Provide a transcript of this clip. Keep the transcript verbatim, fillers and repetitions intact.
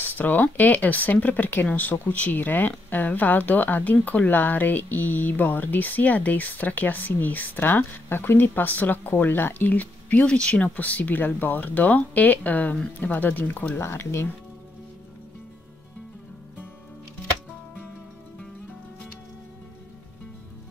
E eh, sempre perché non so cucire, eh, vado ad incollare i bordi sia a destra che a sinistra, eh, quindi passo la colla il più vicino possibile al bordo e eh, vado ad incollarli.